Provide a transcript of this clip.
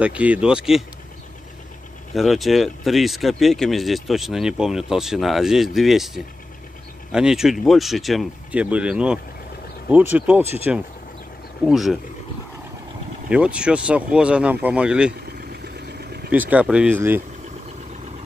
Такие доски. Короче, 3 с копейками здесь, точно не помню толщина, а здесь 200. Они чуть больше, чем те были, но лучше толще, чем уже. И вот еще с совхоза нам помогли, песка привезли.